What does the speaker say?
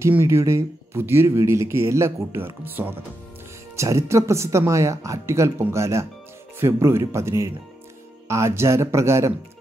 മീഡിയയുടെ പുതിയൊരു വീഡിയോയിലേക്ക് എല്ലാ കൂട്ടുകാർക്കും സ്വാഗതം. ചരിത്രപ്രസിദ്ധമായ ആറ്റുകാൽ പൊങ്കാല ഫെബ്രുവരി 17-ന് ആചാരപ്രകാരം.